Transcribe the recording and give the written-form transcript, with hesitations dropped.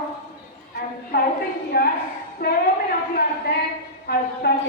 I'm shouting here. So many of you are there. Are shouting.